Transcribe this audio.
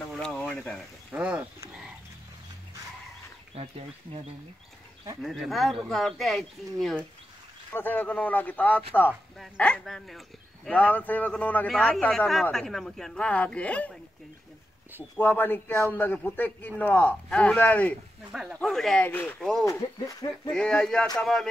පුළුවන් ඕනේ තැනක. ආ. කවුරු කවුරුද ඇතින්නේ? ග්‍රාම සේවක නෝනාගේ තාත්තා. දන්නේ. ග්‍රාම සේවක නෝනාගේ තාත්තා දන්නවද? තාත්තගේ නම කියන්න. කාගේ? උක්කුවා පනික්කයා උන්දගේ පුතෙක් ඉන්නවා කූලෑවේ. කූලෑවේ. ඔව්. ඒ අයියා තමයි.